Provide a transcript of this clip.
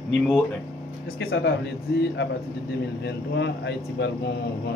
Nimewo 1. Èske sa ta vle di apati de 2023, Ayiti pral gon yon van?